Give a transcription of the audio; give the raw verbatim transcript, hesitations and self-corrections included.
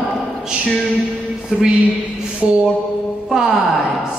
Two, three, four, five.